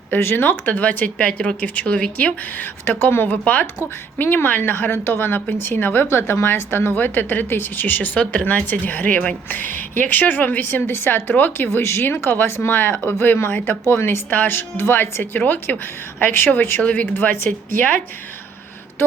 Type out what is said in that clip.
Жінок та 25 років чоловіків. В такому випадку мінімальна гарантована пенсійна виплата має становити 3613 гривень. Якщо ж вам 80 років, ви жінка, ви маєте повний стаж 20 років, а якщо ви чоловік 25, то